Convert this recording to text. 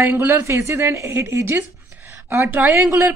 Triangular faces and 8 edges. A triangular.